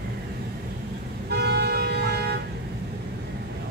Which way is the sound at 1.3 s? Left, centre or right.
Right.